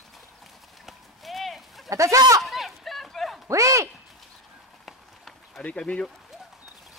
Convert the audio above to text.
Attention! Oui! Allez, Camille.